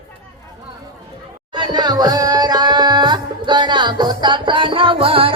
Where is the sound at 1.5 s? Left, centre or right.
Centre.